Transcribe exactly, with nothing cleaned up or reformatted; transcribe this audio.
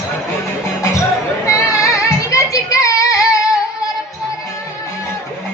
நான் நிகழ்ச்சிக்கு வரப்போறேன்.